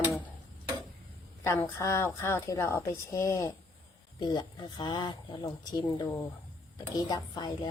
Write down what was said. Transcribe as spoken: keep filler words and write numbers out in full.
ตำข้าวข้าวที่เราเอาไปแช่ เดือดนะคะ เดี๋ยวลองชิมดูตะกี้ดับไฟแล้ว